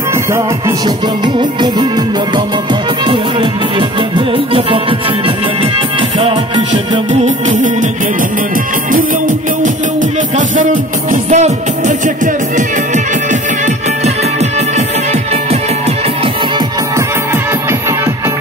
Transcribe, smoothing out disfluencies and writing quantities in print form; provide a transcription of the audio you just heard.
Bir alkış edelim gelinle damada, bu evli evlere yapalım çimenleri. Bir alkış edelim düğüne gelenleri. Ula ula ula ula kazların, kızlar, erkekler.